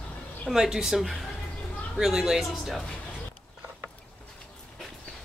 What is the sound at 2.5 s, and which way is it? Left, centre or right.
Speech, centre.